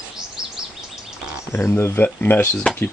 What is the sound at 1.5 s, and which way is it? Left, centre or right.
Speech, left.